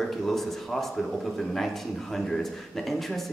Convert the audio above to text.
Tuberculosis hospital opened up in the 1900s. The entrance